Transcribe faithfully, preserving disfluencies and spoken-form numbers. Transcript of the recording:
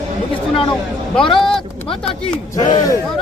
ముగిస్తున్నాను. భారత్ మాతాకి.